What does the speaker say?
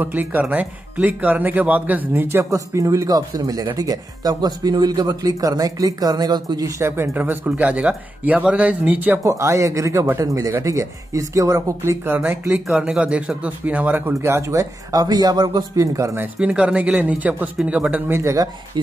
Click करना है। Click करने के बाद गाइस नीचे आपको स्पिन व्हील का ऑप्शन मिलेगा, ठीक है। तो आपको स्पिन व्हील के ऊपर क्लिक करना है। क्लिक करने के बाद कुछ इस टाइप का इंटरफेस खुल के आ जाएगा। यहाँ पर गाइस नीचे आपको I agree का बटन मिलेगा, ठीक है। इसके ऊपर आपको क्लिक करना है। क्लिक करने के बाद देख सकते हो स्पिन हमारा खुल के आ चुका है। अभी यहाँ पर आपको स्पिन करना है। स्पिन करने के लिए नीचे आपको स्पिन का बटन मिल जाएगा।